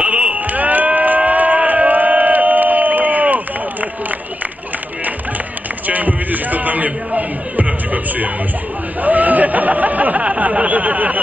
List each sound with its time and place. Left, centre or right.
0.0 s a sound: right
5.9 s music: right
9.0 s snicker: right